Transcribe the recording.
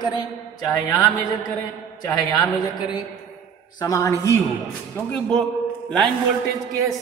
करें, चाहे यहाँ मेजर करें, चाहे यहाँ मेजर करें, समान ही होगा, क्योंकि वो लाइन वोल्टेज के।